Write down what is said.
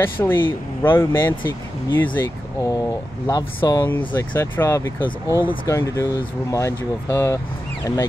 Especially romantic music or love songs, etc., because all it's going to do is remind you of her and make